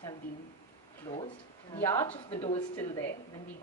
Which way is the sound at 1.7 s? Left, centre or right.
Centre.